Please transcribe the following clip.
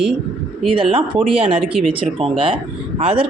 இதெல்லாம் பொடியாக நறுக்கி வச்சுருக்கோங்க. அதற்கு.